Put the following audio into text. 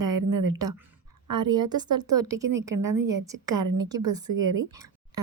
ഉണ്ടായിരുന്നത് കേട്ടോ. അറിയാത്ത സ്ഥലത്ത് ഒറ്റയ്ക്ക് നിൽക്കണ്ടെന്ന് വിചാരിച്ച് കരണിക്ക് ബസ് കയറി.